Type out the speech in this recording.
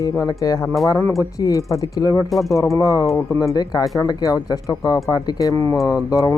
మనకి అన్నవరానికి వచ్చి 10 కిలోమీటర్ల దూరంలో ఉంటుందండి. కాకినాడకి జస్ట్ ఒక 40 km దూరంలో.